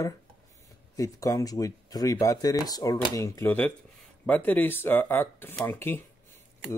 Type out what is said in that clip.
It comes with 3 batteries already included. Batteries act funky.